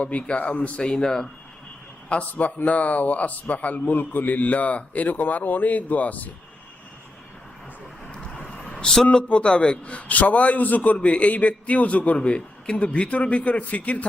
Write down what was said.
বিকা আমসাইনা আসবাহনা ওয়া আসবাহাল মুলকু লিল্লাহ। এরকম আরো অনেক দোয়া আছে। সুন্নত মোতাবেক সবাই উজু করবে, এই ব্যক্তি উজু করবে, কিন্তু ভিতরে ভিতরে ফিকির।